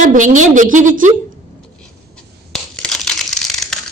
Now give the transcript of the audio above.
ভেঙে দেখিয়ে দিচ্ছি।